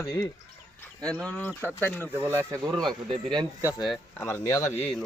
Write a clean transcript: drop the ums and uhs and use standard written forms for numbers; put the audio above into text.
যাবি? এ no no তাই no. বলে আছে গরুর মাংস দিয়ে বিরিয়ানি দিতেছে, আমার নিয়ে যাবি?